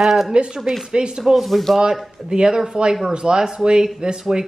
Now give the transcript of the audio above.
Mr. Beast Feastables, we bought the other flavors last week. This week